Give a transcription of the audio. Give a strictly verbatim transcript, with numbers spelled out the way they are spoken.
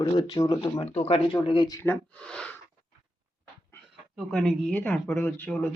হচ্ছে হলো তোমার দোকানে চলে গেছিলাম। দোকানে গিয়ে তারপরে হচ্ছে হলো।